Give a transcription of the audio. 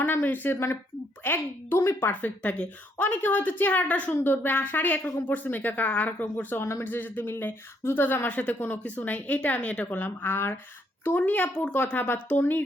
অর্নামেন্টসের মানে একদমই পারফেক্ট থাকে। অনেকে হয়তো চেহারাটা সুন্দর, শাড়ি একরকম পরছে, মেকআপ আরেক রকম করছে, অর্নামেন্টসের সাথে মিল নেই, জুতা জামার সাথে কোনো কিছু নাই, এটা আমি এটা করলাম। আর তনি আপুর কথা বা তনির।